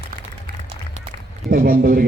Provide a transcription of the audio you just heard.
ಬಾಂಧವರಿಗೆ.